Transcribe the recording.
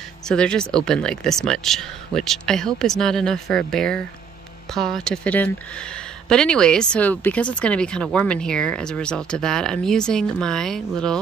So they're just open like this much, which I hope is not enough for a bear paw to fit in. But anyways, so because it's going to be kind of warm in here as a result of that, I'm using my little